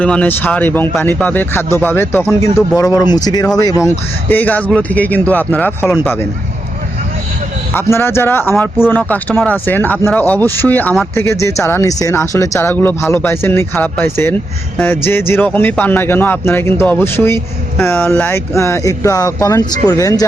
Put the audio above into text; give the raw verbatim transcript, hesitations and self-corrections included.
পরিমাণে সার এবং পানি পাবে, খাদ্য পাবে, তখন কিন্তু বড় বড় মুচি বের হবে এবং এই গাছগুলো থেকেই কিন্তু আপনারা ফলন পাবেন। আপনারা যারা আমার পুরনো কাস্টমার আছেন, আপনারা অবশ্যই আমার থেকে যে চারা নিছেন, আসলে চারাগুলো ভালো পাইছেন নি খারাপ পাইছেন, যে যেরকমই পান না কেন, আপনারা কিন্তু অবশ্যই লাইক একটু কমেন্টস করবেন যে।